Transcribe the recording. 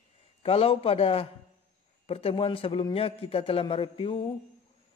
Kalau pada pertemuan sebelumnya kita telah mereview